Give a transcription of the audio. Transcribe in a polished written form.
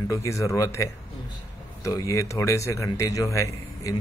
घंटों की ज़रूरत है। तो ये थोड़े से घंटे जो है इन।